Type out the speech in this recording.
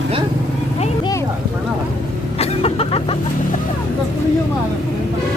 Ay, hindi.